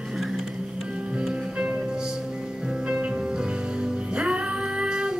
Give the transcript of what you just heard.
And I